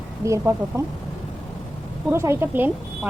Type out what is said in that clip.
বিয়ের পর প্রথম। পুরো শাড়িটা প্লেন।